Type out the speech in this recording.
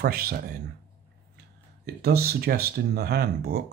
Fresh set in. It does suggest in the handbook